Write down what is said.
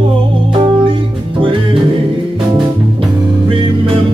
Holy way. Remember.